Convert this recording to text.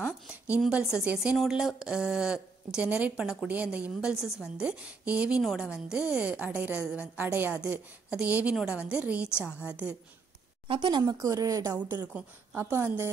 Impulses S A நோடில் generate பண்ணக்கூடிய அந்த impulses வந்து ஏவி நோட வந்து அடையாது, அது ஏவி நோட வந்து ரீச் ஆகாது. அப்போ நமக்கு ஒரு டவுட் இருக்கும். அப்போ அந்த